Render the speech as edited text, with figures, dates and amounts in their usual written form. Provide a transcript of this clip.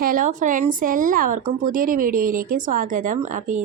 Hello friends, എല്ലാവർക്കും പുതിയൊരു വീഡിയോയിലേക്ക് സ്വാഗതം. അപ്പോൾ